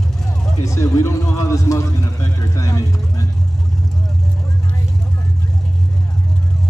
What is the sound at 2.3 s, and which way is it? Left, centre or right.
Vehicle, left.